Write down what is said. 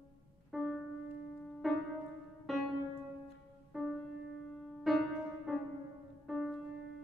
(no speech)